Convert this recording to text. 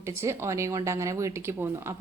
ഓനെയും കൊണ്ട് അങ്ങനെ വീട്ടിലേക്ക് പോന്നു.